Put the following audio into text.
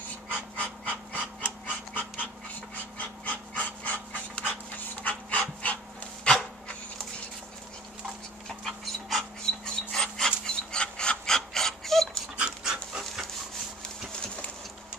(no speech)